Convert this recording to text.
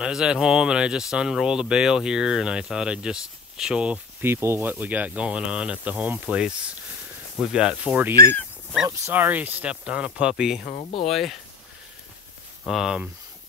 I was at home and I just unrolled a bale here, and I thought I'd just show people what we got going on at the home place. We've got 48. Oh, sorry, stepped on a puppy. Oh boy.